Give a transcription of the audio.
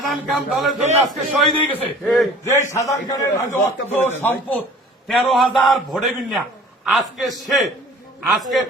শাহজাহান খান দলের জন্য আজকে শহীদ হয়ে গেছে। যে শাহজাহান খানের অর্থ সম্পদ 13,000 ভোটে কিনা আজকে সে আজকে।